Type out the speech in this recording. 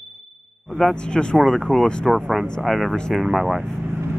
That's just one of the coolest storefronts I've ever seen in my life.